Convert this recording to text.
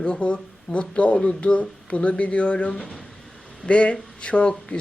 Ruhu mutlu oldu, bunu biliyorum. Ve çok